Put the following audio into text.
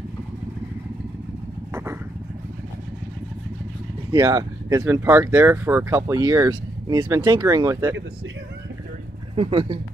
Yeah, it's been parked there for a couple years, and he's been tinkering with it. Look at the.